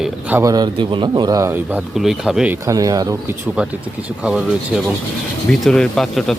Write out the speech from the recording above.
খাবার আর দেবো না, ওরা ওই ভাতগুলোই খাবে। এখানে আরও কিছু বাটিতে কিছু খাবার রয়েছে এবং ভিতরের পাত্রটা।